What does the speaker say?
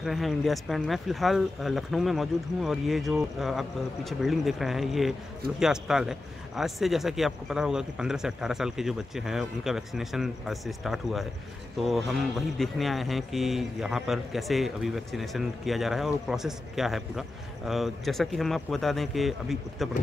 रहे हैं India spend. मैं फ़िलहाल लखनऊ में मौजूद हूँ और ये जो आप पीछे बिल्डिंग देख रहे हैं ये लोहिया अस्पताल है। आज से जैसा कि आपको पता होगा कि 15 से 18 साल के जो बच्चे हैं उनका वैक्सीनेशन आज से स्टार्ट हुआ है। तो हम वही देखने आए हैं कि यहाँ पर कैसे अभी वैक्सीनेशन किया जा रहा है और प्रोसेस क्या है पूरा। जैसा कि हम आपको बता दें कि अभी उत्तर प्रदेश।